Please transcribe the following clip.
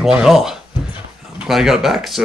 Long at all. I'm glad I got it back. So.